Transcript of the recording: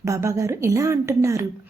బాబాగారు ఇలా అంటున్నారు.